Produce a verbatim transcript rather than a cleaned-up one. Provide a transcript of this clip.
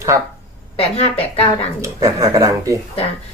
ครับ แปดห้าแปดเก้าดังอยู่ แปดห้ากระดังที่ จ้ะ